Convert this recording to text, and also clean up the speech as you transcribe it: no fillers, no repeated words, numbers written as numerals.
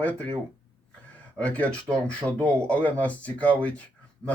Ракет Шторм Shadow, але нас цікавить.